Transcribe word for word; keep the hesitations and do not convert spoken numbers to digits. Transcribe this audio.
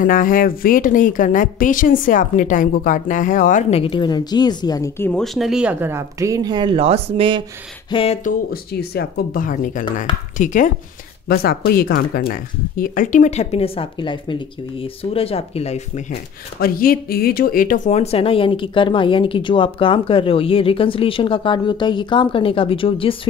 है, वेट नहीं करना है, पेशेंस से आपने टाइम को काटना है। और नेगेटिव एनर्जीज यानी कि इमोशनली अगर आप ड्रेन है, लॉस में हैं, तो उस चीज़ से आपको बाहर निकलना है, ठीक है। बस आपको ये काम करना है। ये अल्टीमेट हैप्पीनेस आपकी लाइफ में लिखी हुई है, ये सूरज आपकी लाइफ में है। और ये ये जो eight of wands है ना, यानी कि कर्मा, यानी कि जो आप काम कर रहे हो, ये रिकन्सिलिएशन का कार्ड भी होता है, ये काम करने का भी, जो जिस।